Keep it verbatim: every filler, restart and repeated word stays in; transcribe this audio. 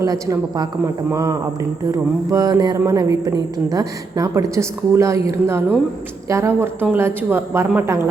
நம்ம பார்க்க மாட்டோமா அப்படின்ட்டு ரொம்ப நேரமாக நான் வெயிட் பண்ணிகிட்டு இருந்தேன். நான் படித்த ஸ்கூலாக இருந்தாலும் யாராவது ஒருத்தவங்களாச்சும் வ வரமாட்டாங்களா?